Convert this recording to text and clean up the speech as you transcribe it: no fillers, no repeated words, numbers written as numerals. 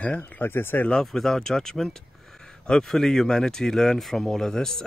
Yeah, like they say, love without judgment. Hopefully humanity learned from all of this.